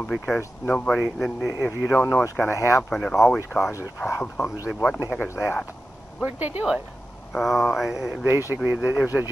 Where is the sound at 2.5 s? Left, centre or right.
Left.